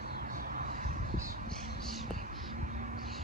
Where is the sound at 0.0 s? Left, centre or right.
Right.